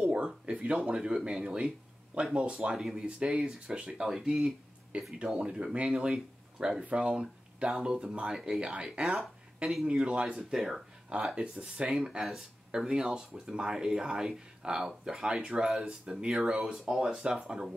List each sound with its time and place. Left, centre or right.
0.0 s speech: centre
2.8 s speech: centre
3.2 s speech: centre
6.8 s speech: right; by 10.8 s centre
11.3 s speech: centre
16.7 s speech: centre